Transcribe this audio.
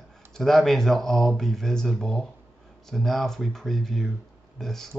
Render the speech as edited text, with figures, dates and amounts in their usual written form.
So that means they'll all be visible. So now if we preview this.